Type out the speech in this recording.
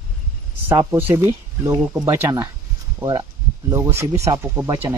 सांपों से भी लोगों को बचाना और लोगों से भी सांपों को बचाना।